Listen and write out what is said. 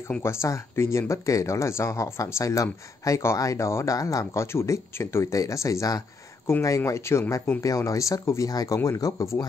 Không quá xa, tuy nhiên bất kể đó là do họ phạm sai lầm hay có ai đó đã làm có chủ đích, chuyện tồi tệ đã xảy ra. Cùng ngày, Ngoại trưởng Mike Pompeo nói SARS-CoV-2 có nguồn gốc ở Vũ